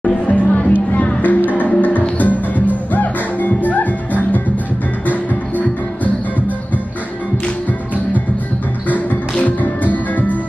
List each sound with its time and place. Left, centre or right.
0.3 s music: left
9.4 s music: left